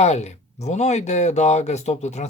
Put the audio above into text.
Далі, воно йде Дагас, тобто.